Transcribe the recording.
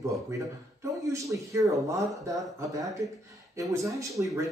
Book. We don't usually hear a lot about Habakkuk. It was actually written.